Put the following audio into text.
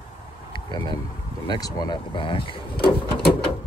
And then the next one at the back.